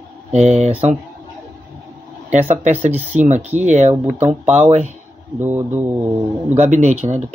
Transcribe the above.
Essa peça de cima aqui é o botão power do gabinete, né? Do